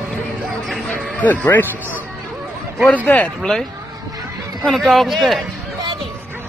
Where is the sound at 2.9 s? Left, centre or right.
Left.